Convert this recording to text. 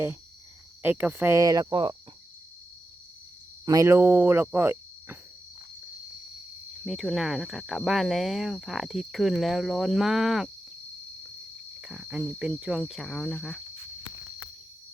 ไอ้กาแฟแล้วก็ ไมโลแล้วก็ มิถุนานะคะ กลับบ้านแล้วพระอาทิตย์ขึ้นแล้วร้อนมาก ค่ะ อันนี้เป็นช่วงเช้านะคะ